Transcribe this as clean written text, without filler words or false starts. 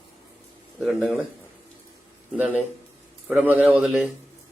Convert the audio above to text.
ഇത് കണ്ടങ്ങള് എന്താണ് ഇവിടെ നമ്മളങ്ങനെ ഓതല്ലേ?